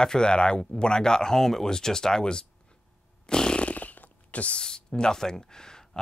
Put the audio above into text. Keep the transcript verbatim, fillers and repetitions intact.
After that, I when I got home, it was just, I was just nothing.